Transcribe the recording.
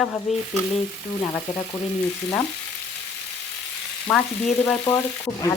ভাবে তেলে একটু নাড়াচাড়া করে নিয়েছিলাম। মাছ দিয়ে দেওয়ার পর খুব ভালো।